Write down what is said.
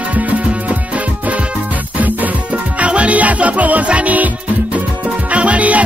Àwọn ènìyàn sọ pé wọ́n sani. Àwọn ènìyàn.